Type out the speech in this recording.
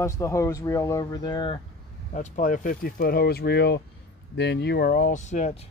Plus the hose reel over there. That's probably a 50-foot hose reel. Then you are all set.